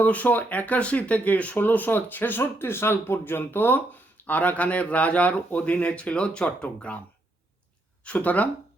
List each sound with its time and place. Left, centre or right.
0.0 s speech: left
8.0 s speech: centre